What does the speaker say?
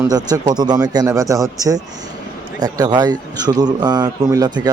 যাচ্ছে, কত দামে কেনা বেচা হচ্ছে। একটা ভাই সুদূর কুমিল্লা থেকে।